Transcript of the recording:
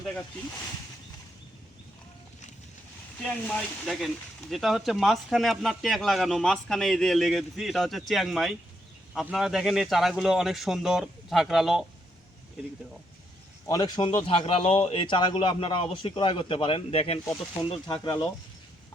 দেখাচ্ছি চিয়াংমাই। দেখেন, যেটা হচ্ছে মাঝখানে আপনার ট্যাগ লাগানো, মাঝখানে এই যে লেগে দিছি, এটা হচ্ছে চিয়াংমাই। আপনারা দেখেন এই চারাগুলো অনেক সুন্দর ঝাঁকড়ালো, এদিকে দেখো অনেক সুন্দর ঝাঁকড়ালো। এই চারাগুলো আপনারা অবশ্যই ক্রয় করতে পারেন। দেখেন কত সুন্দর ঝাঁকড়ালো।